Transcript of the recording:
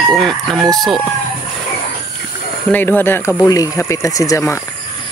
Kung namuso. Munay duha na kabulig, hapit na si Jama.